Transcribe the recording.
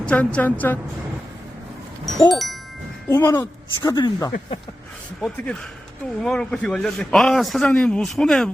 짠, 짠, 짠. 오! 5만원 축하드립니다. 어떻게 또 5만 원권이 걸렸네. 아, 사장님, 뭐 손에.